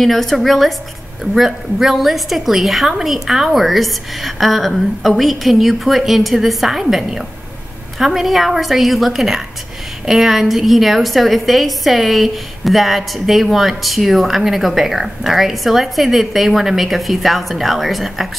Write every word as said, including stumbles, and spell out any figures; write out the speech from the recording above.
You know, so realist, re- realistically, how many hours um, a week can you put into the side menu? How many hours are you looking at? And, you know, so if they say that they want to, I'm gonna go bigger, all right? So let's say that they wanna make a few thousand dollars extra.